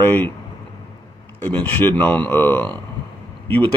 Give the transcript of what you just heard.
They've been shitting on, you would think.